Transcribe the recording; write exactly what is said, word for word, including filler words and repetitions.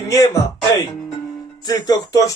Nie ma, ej. Tylko ktoś.